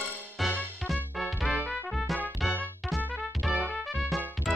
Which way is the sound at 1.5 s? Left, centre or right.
Right.